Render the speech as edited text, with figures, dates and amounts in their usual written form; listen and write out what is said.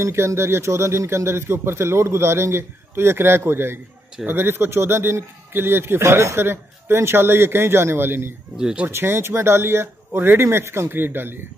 दिन के अंदर या 14 दिन के अंदर इसके ऊपर से लोड गुजारेंगे तो ये क्रैक हो जाएगी। अगर इसको 14 दिन के लिए इसकी हिफाजत करें तो इंशाल्लाह ये कहीं जाने वाली नहीं है। और 6 इंच में डाली है और ready mix concrete डाली है।